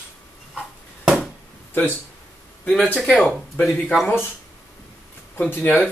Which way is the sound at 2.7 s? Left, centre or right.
Left.